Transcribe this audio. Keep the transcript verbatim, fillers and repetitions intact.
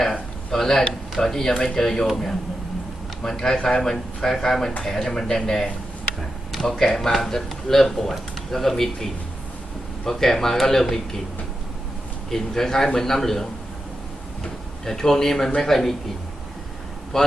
ตอนแรกตอนที่ยังไม่เจอโยมเนี่ย มันคล้ายๆมันคล้ายๆมันแผลเนี่ยมันแดงๆพอแกะมามันจะเริ่มปวด แล้วก็มีกลิ่น พอแกะมาก็เริ่มมีกลิ่น กลิ่นคล้ายๆเหมือนน้ำเหลือง แต่ช่วงนี้มันไม่ค่อยมีกลิ่น